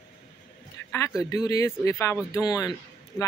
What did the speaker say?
I could do this if I was doing